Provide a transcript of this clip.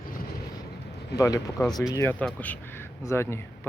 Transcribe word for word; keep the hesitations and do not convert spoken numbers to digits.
Далі показую, є також задні.